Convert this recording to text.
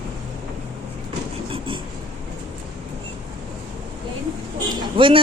Ви не